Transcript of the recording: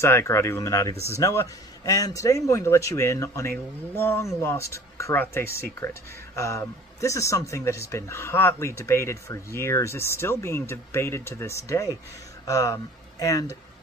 Hi, Karate Illuminati, this is Noah, and today I'm going to let you in on a long-lost karate secret. This is something that has been hotly debated for years, is still being debated to this day, and